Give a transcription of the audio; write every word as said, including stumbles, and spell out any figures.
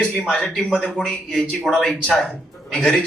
माझ्या टीम मध्ये कोणी यायची कोणाला इच्छा आहे, मी घरी.